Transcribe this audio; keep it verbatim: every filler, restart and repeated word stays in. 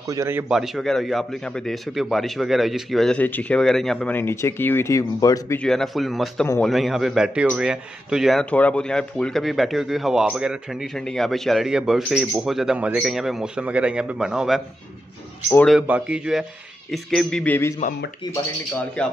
आपको जो है ये बारिश वगैरह हुई, आप लोग यहाँ पे देख सकते हो बारिश वगैरह हुई, जिसकी वजह से चीखें वगैरह यहाँ पे मैंने नीचे की हुई थी। बर्ड्स भी जो है ना फुल मस्त माहौल में यहाँ पे बैठे हुए हैं। तो जो है ना थोड़ा बहुत यहाँ पे फूल का भी बैठे हुए, क्योंकि हवा वगैरह ठंडी ठंडी यहाँ पे चल रही है बर्ड्स के लिए, बहुत ज़्यादा मज़े का यहाँ पे मौसम वगैरह यहाँ पे बना हुआ है। और बाकी जो है इसके भी बेबीज़ मटकी बाहर निकाल के आप।